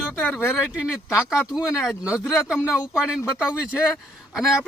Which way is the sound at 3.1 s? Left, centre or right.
Centre.